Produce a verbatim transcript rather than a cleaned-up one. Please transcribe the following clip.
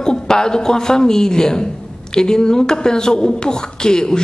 Preocupado com a família. Ele nunca pensou o porquê os